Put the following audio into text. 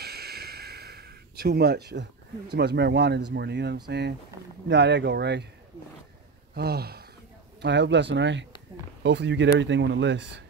Too much marijuana this morning, you know what I'm saying? You know how that go, right? Oh, all right, have a blessing, all right? Hopefully you get everything on the list.